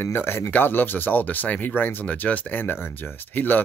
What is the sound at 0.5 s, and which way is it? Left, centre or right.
Speech, left.